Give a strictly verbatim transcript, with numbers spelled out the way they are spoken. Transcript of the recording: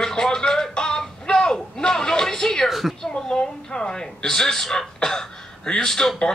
The closet? Um, no, no, nobody's here. Some alone time. Is this... Uh, are you still